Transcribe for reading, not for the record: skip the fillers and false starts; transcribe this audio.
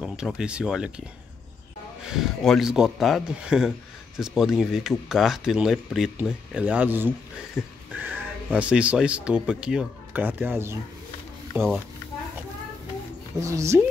Vamos trocar esse óleo aqui. Óleo esgotado. Vocês podem ver que o cárter não é preto, né? Ele é azul. Passei só a estopa aqui, ó. O cárter é azul. Olha lá. Azulzinho.